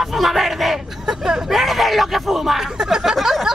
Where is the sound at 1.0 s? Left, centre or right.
Centre.